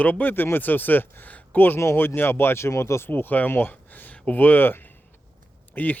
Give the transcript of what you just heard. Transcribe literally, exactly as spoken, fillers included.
Зробити. Ми це все кожного дня бачимо та слухаємо в їх.